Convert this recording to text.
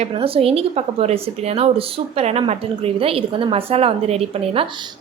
பண்ணுங்கள். ஸோ இன்றைக்கி பார்க்க போகிற ரெசிபி என்னன்னா ஒரு சூப்பரான மட்டன் கிரேவி தான். இதுக்கு வந்து மசாலா வந்து ரெடி பண்ணிடலாம்.